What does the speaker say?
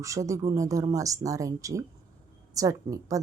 औषधी गुणधर्म असणाऱ्यांची चटणी.